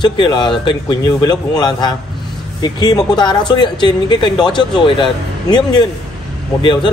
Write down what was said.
Trước kia là kênh Quỳnh Như Vlog đúng không Lan Thang? Thì khi mà cô ta đã xuất hiện trên những cái kênh đó trước rồi là nghiễm nhiên một điều rất.